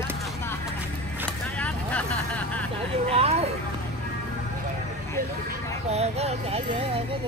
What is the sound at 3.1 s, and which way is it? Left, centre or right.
Vehicle, right.